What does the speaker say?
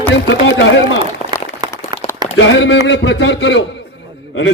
તેમ છતાં જાહેરમાં એમણે પ્રચાર કર્યો અને.